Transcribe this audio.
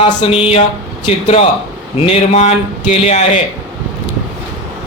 चित्र निर्माण केले आहे.